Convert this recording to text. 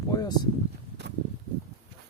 Пояс.